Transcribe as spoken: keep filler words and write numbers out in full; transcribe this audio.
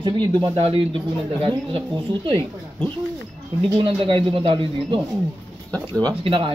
Sabihin, dumadaloy yung dugo ng daga dito sa puso to eh. Puso yun. Yung dugo ng daga yung dumadaloy dito. Oo. Sarap, di ba? Tapos kinakain.